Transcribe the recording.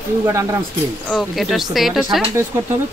Yoghurt underarms cream. ওকে, এটা set হচ্ছে। সাবানটা ইউজ করতে হবে।